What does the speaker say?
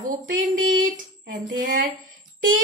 Opened it and there.